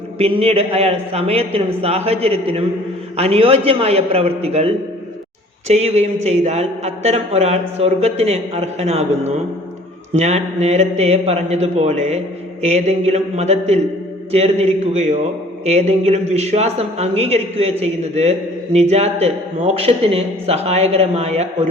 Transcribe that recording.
പിന്നീട് അയാൾ സമയത്തിനും സാഹചര്യത്തിനും അനുയോജ്യമായ പ്രവൃത്തികൾ ചെയ്യുകയും ചെയ്താൽ അത്തരം ഒരാൾ സ്വർഗത്തിന് അർഹനാകുന്നു. ഞാൻ നേരത്തെ പറഞ്ഞതുപോലെ ഏതെങ്കിലും മതത്തിൽ ചേർന്നിരിക്കുകയോ ഏതെങ്കിലും വിശ്വാസം അംഗീകരിക്കുകയോ ചെയ്യുന്നത് നിജാത്ത്, മോക്ഷത്തിന് സഹായകരമായ ഒരു